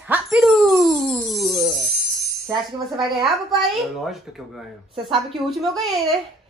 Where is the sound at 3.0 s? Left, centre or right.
Centre.